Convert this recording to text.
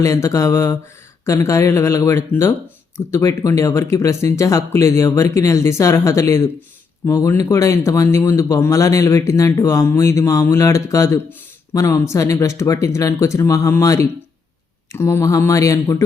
ఎంత ఘనకార్యాలు వెలగబెడుతుందో గుర్తుపెట్టుకోండి. ఎవరికీ ప్రశ్నించే హక్కు లేదు, ఎవరికీ నిలదీసే అర్హత లేదు. మొగుణ్ణి కూడా ఇంతమంది ముందు బొమ్మలా నిలబెట్టిందంటే వామ్మో, ఇది మామూలు ఆడది కాదు. మన వంశాన్ని భ్రష్టు పట్టించడానికి వచ్చిన మహమ్మారి, అమ్మో మహమ్మారి అనుకుంటూ.